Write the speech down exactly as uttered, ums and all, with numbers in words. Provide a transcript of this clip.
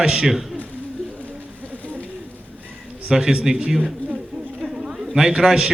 Найкращих захисників, найкращих.